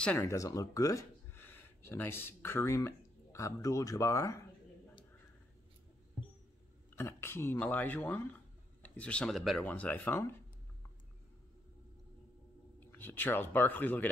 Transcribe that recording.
Centering doesn't look good. It's a nice Kareem Abdul-Jabbar. An Akeem Olajuwon. These are some of the better ones that I found. There's a Charles Barkley. Look at